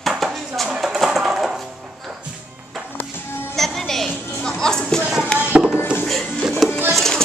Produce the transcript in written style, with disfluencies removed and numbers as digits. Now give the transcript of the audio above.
Please don't hurt yourself. Lemonade. My awesome.